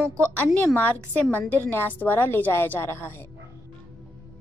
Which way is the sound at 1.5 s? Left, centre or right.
Left.